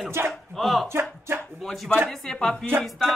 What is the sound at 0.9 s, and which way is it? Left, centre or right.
Speech, right.